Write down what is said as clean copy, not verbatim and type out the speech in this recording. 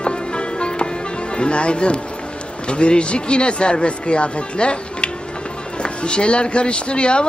Günaydın. Bu biricik yine serbest kıyafetle. Bir şeyler karıştırıyor ama.